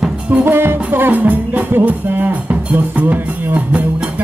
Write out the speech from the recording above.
Tu voz me engatusa los sueños de una.